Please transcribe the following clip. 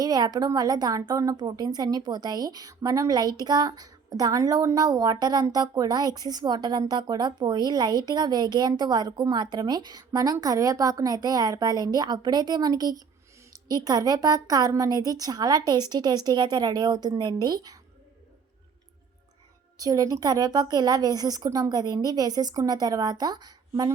వేపడం వల్ల దాంట్లో ఉన్న ప్రోటీన్స్ అన్నీ పోతాయి. మనం లైట్గా దానిలో ఉన్న వాటర్ అంతా కూడా, ఎక్సెస్ వాటర్ అంతా కూడా పోయి లైట్గా వేగేంత వరకు మాత్రమే మనం కరివేపాకును అయితే ఏర్పాలండి. అప్పుడైతే మనకి ఈ కరివేపాకు కారం అనేది చాలా టేస్టీగా అయితే రెడీ అవుతుందండి. చూడండి, కరివేపాకు ఇలా వేసేసుకున్నాం కదండి. వేసేసుకున్న తర్వాత మనం